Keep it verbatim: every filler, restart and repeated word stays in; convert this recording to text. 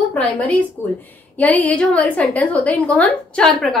Primary school. यानी ये जो हमारे सेंटेंस होते हैं इनको हम चार प्रकार।